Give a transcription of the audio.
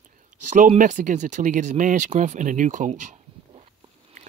Slow Mexicans until he gets his man strength and a new coach.